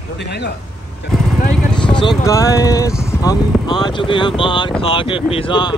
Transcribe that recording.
So guys हम आ चुके हैं बाहर खा के पिज़्ज़ा।